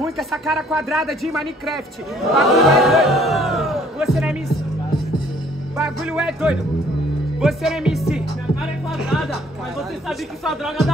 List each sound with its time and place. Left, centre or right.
0.0 s speech: centre
5.8 s music: centre
7.3 s speech: centre